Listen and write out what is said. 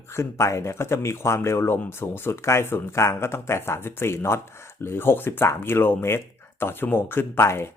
ขึ้นไปเนี่ยก็จะมีความเร็วลมสูงสุดใกล้ศูนย์กลางก็ตั้งแต่ 34 นอตหรือ 63 กิโลเมตรต่อชั่วโมงขึ้นไป